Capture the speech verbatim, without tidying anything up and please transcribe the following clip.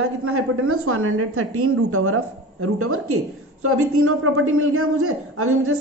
कितना hypotenuse one hundred thirteen root over of root over k। So अभी तीनों property मिल गया मुझे। अभी मुझे।